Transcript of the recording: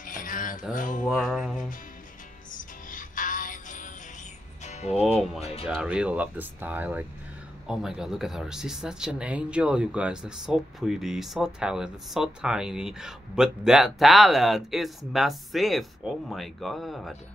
Another world. Oh my god, I really love the style. Like, oh my god, look at her. She's such an angel, you guys. Like, so pretty, so talented, so tiny. But that talent is massive. Oh my god.